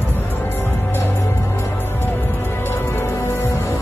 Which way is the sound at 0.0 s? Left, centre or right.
Left.